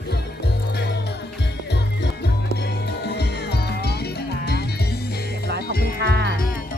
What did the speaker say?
เรียบร้อยขอบคุณค่ะ